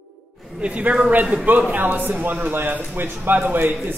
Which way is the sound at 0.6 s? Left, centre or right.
Right.